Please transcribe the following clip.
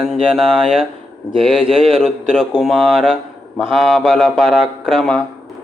రంజనాయ జయ జయ రుద్రకుమార మహాబల పరాక్రమ.